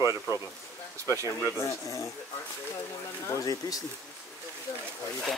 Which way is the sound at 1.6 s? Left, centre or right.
Left.